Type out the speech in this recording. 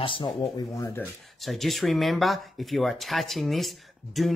That's not what we want to do. So just remember, if you're attaching this, do